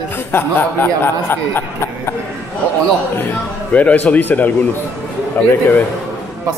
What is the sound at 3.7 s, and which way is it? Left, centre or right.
A man's voice, left.